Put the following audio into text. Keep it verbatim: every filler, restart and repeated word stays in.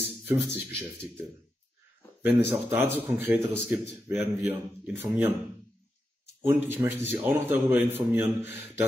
fünfzig Beschäftigte. Wenn es auch dazu Konkreteres gibt, werden wir informieren. Und ich möchte Sie auch noch darüber informieren, dass